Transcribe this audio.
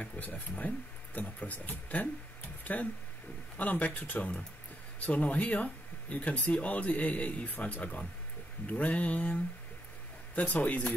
With F9, then I press F10, F10, and I'm back to terminal. So now here you can see all the AAE files are gone. That's how easy.